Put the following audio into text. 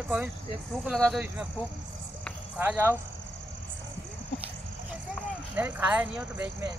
कोई एक फूक लगा दो इसमें, फूक खा जाओ। नहीं खाया नहीं हो तो बैग में।